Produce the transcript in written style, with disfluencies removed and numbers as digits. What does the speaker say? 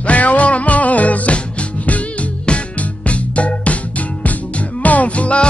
Say I wanna moan, moan for love.